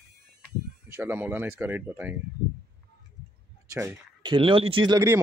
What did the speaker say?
इंशाल्लाह मौलाना इसका रेट बताएंगे। अच्छा है, खेलने वाली चीज़ लग रही है।